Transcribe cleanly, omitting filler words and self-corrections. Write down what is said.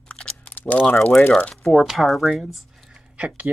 Well on our way to our 4 Pyrands. Heck yeah.